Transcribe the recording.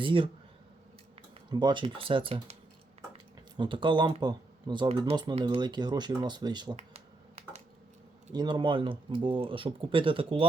Зір бачить все це. Ось така лампа за відносно невеликі гроші в нас вийшла. І нормально, бо щоб купити таку лампу,